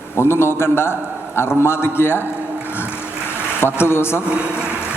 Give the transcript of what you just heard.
ഒന്നും നോക്കണ്ട, അർമാദിക്കുക 10 ദിവസം.